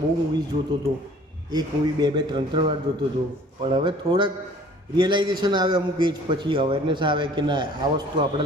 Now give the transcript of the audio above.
બહુ મૂવીઝ જોતો હતો. એક મૂવી બે બે ત્રણ ત્રણ વાર જોતો હતો. પણ હવે થોડાક રિયલાઇઝેશન આવે, અમુક એજ પછી અવેરનેસ આવે કે ના, આ વસ્તુ આપણા.